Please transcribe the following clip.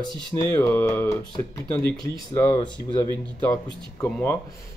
Si ce n'est cette putain d'éclisse là, si vous avez une guitare acoustique comme moi.